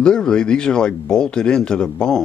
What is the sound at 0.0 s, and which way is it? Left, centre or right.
Speech, centre.